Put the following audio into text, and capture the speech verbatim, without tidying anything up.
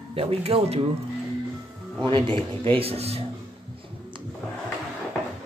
that we go through on a daily basis.